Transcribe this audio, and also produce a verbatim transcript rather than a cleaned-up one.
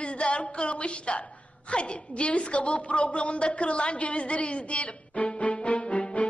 Cevizler kırmışlar. Hadi ceviz kabuğu programında kırılan cevizleri izleyelim.